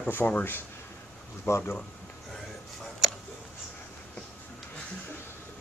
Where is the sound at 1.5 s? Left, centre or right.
Left.